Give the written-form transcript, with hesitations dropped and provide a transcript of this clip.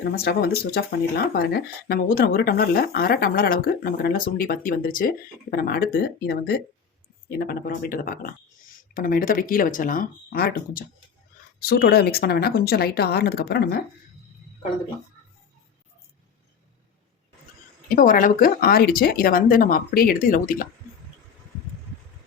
நம்ம ஸ்டவ்வை வந்து சுவிட்ச் ஆஃப் பண்ணிடலாம். பாருங்கள், நம்ம ஊற்றின ஒரு டம்ளரில் அரை டம்ளர் அளவுக்கு நமக்கு நல்லா சுண்டி பற்றி வந்துருச்சு. இப்போ நம்ம அடுத்து இதை வந்து என்ன பண்ண போகிறோம் அப்படின்றத பார்க்கலாம். இப்போ நம்ம எடுத்து அப்படியே கீழே வச்சிடலாம். ஆறட்டும் கொஞ்சம். சூட்டோட மிக்ஸ் பண்ண வேணாம். கொஞ்சம் லைட்டாக ஆறுனதுக்கப்புறம் நம்ம கலந்துக்கலாம். இப்போ ஓரளவுக்கு ஆறிடுச்சு. இதை வந்து நம்ம அப்படியே எடுத்து இதில் ஊற்றிக்கலாம்.